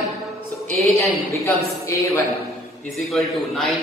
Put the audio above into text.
So an becomes a1 is equal to 9.